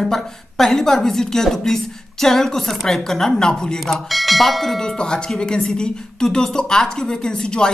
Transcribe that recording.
पर पहली बार विजिट किया है तो प्लीज चैनल को सब्सक्राइब करना ना भूलिएगा। बात करें दोस्तों आज की वैकेंसी थी, तो दोस्तों आज की वैकेंसी जो आई।